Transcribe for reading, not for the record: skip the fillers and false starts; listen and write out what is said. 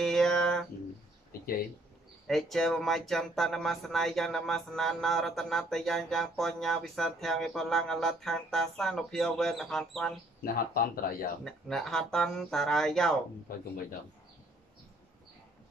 Icevamajjhantanamassaniyaṃ namassamāno ratanattayaṃ yaṃ puññaṃ visuddhaṃ vipulaṃ alatthaṃ tassānubhāvena hantvā na hattantarāyo. Na hattantarāyo. ទៅកុំបីដង។